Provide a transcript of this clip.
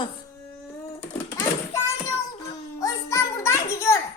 Ben bir tane oldum. O yüzden buradan gidiyorum.